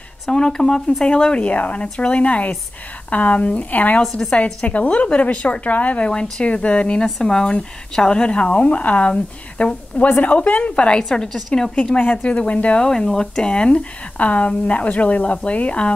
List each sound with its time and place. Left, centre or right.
0.3 s speech: centre; by 4.0 s left
4.2 s a woman's voice: centre
7.1 s a woman's voice: centre
11.1 s a woman's voice: centre; by 12.8 s left
12.8 s speech: centre